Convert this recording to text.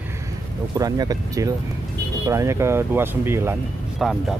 Ukurannya kecil, ukurannya ke 29 standar.